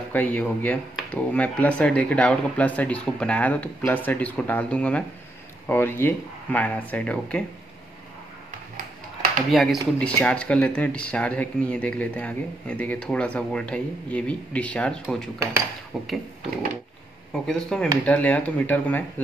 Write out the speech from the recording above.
आपका ये हो गया। तो मैं प्लस साइड देखिए, डायोड का प्लस साइड इसको बनाया था तो प्लस साइड इसको डाल दूंगा मैं, और ये माइनस साइड है। ओके, अभी आगे इसको डिस्चार्ज कर लेते हैं, डिस्चार्ज है कि नहीं ये देख लेते हैं आगे। ये देखिए थोड़ा सा वोल्ट है, ये भी डिस्चार्ज हो चुका है। ओके, तो ओके दोस्तों मैं मीटर ले आया, तो मीटर को मैं